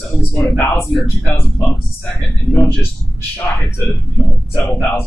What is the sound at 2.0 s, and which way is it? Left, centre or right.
Speech, left.